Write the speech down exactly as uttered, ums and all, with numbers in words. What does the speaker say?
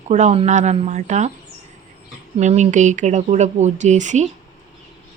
కూడా ఉన్నారనమాట. మేము ఇంకా ఇక్కడ కూడా పూజ చేసి.